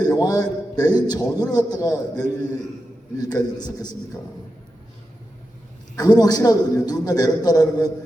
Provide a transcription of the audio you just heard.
영화의 메인 전후를 갖다가 내릴 일까지 있었겠습니까? 그건 확실하거든요. 누군가 내렸다라는 건.